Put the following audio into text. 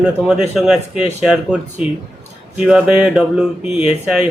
তোমাদের সঙ্গে আজকে শেয়ার করছি কিভাবে WBSI।